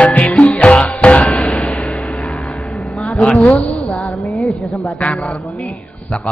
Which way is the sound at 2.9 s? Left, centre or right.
Centre.